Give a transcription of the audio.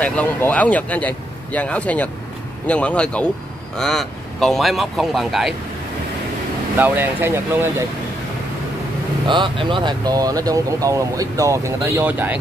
Thiệt luôn, bộ áo Nhật anh chị, dàn áo xe Nhật nhưng mà hơi cũ, còn máy móc không bàn cãi, đầu đèn xe Nhật luôn anh chị. Đó, em nói thật, đồ nói chung cũng còn là một ít đồ thì người ta vô chạy.